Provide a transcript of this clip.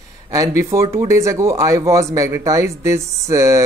And before 2 days ago I was magnetized this